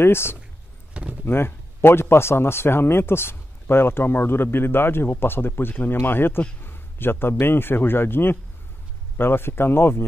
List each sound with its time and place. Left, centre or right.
0.0 s a man's voice: left